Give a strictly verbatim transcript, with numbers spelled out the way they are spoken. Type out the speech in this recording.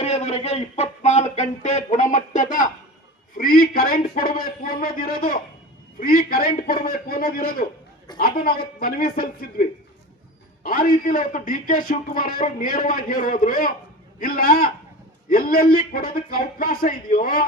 ಏರಿಯಾದವರಿಗೆ ಇಪ್ಪತ್ನಾಲ್ಕು ಗಂಟೆ ಗುಣಮಟ್ಟದ ಫ್ರೀ ಕರೆಂಟ್ ಕೊಡಬೇಕು ಅನ್ನೋದಿರೋದು, ಫ್ರೀ ಕರೆಂಟ್ ಕೊಡಬೇಕು ಅನ್ನೋದಿರೋದು. ಅದನ್ನ ಅವತ್ತು ಮನವಿ ಸಲ್ಲಿಸಿದ್ವಿ. ಆ ರೀತಿಲಿ ಅವತ್ತು ಡಿ ಕೆ ಶಿವಕುಮಾರ್ ಅವರು ನೇರವಾಗಿ ಹೇಳೋದ್ರು, ಇಲ್ಲ, ಎಲ್ಲೆಲ್ಲಿ ಕೊಡೋದಕ್ಕೆ ಅವಕಾಶ ಇದೆಯೋ.